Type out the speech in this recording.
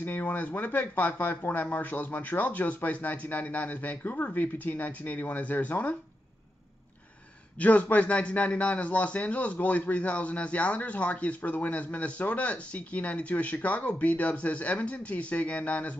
1981 as Winnipeg, 5549 Marshall as Montreal, Joe Spice 1999 as Vancouver, VPT 1981 as Arizona, Joe Spice 1999 as Los Angeles, Goalie 3000 as the Islanders, Hockey is for the win as Minnesota, CK 92 as Chicago, B-Dubs as Edmonton, T Sagan 9 as